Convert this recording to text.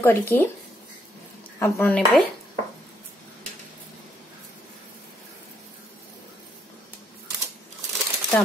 କରିକି ଆପଣ ନେବେ।